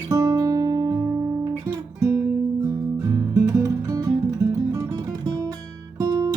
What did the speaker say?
(no speech)